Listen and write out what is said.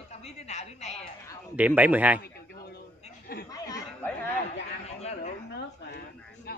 Điểm 7-12.